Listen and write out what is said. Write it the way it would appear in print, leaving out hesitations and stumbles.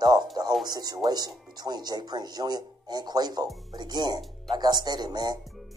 Off the whole situation between J. Prince Jr. and Quavo. But again, like I stated, man,